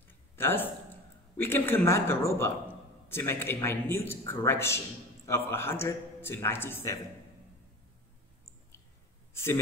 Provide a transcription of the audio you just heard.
Thus, we can command the robot to make a minute correction of 100 to 97.